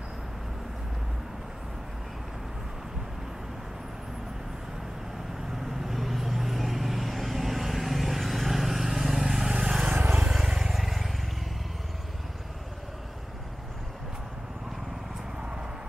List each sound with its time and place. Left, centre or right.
5.7 s vehicle: centre